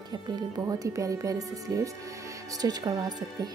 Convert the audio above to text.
अपने लिए बहुत ही प्यारे प्यारे से स्लीव्स स्टिच करवा सकते हैं।